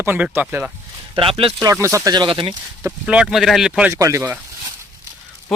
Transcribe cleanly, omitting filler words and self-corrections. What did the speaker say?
पण भेटतो आपल्याला. तर आपल्याच प्लॉटमध्ये स्वतःच्या बघा तुम्ही, तर प्लॉटमध्ये राहिलेली फळाची क्वालिटी बघा.